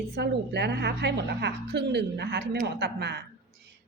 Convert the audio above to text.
สรุปแล้วนะคะไพ่หมดแล้วค่ะ ครึ่งหนึ่งนะคะ ที่แม่หมอตัดมา